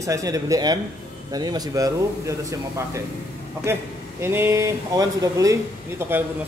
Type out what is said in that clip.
Size-nya dia beli M dan ini masih baru, dia udah siap mau pakai. Oke, ini Owen sudah beli, ini toko Budimas.